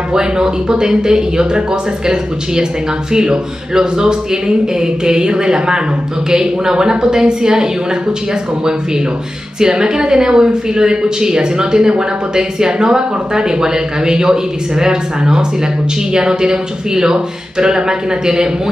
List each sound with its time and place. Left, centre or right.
0.1 s speech: centre
9.6 s a woman's voice: centre